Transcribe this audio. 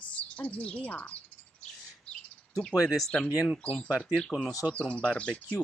And who we are. Tú puedes también compartir con nosotros un barbecue.